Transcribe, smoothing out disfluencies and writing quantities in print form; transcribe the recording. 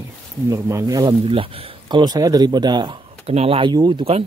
Normal ini alhamdulillah. Kalau saya daripada kena layu itu kan.